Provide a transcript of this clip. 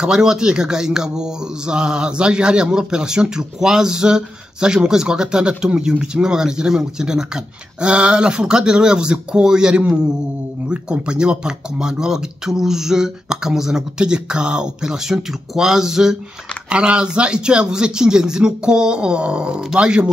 Akaba ariwe wategekaga ingabo zaje hariya muri Opération Turquoise, zaje mu kwezi kwa gatandatu mu 1994. Lafourcade rero yavuze ko yari muri kompanyi y'abaparakomando babaga i Toulouse, bakamuzana gutegeka Opération Turquoise. Araza, icyo yavuze cy'ingenzi ni uko baje mu